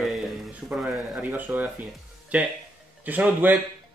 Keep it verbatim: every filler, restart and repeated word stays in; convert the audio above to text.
Superman arriva solo alla fine. Cioè, ci sono due.